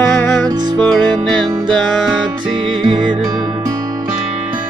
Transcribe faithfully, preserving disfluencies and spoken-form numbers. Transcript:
Plats för en ända till.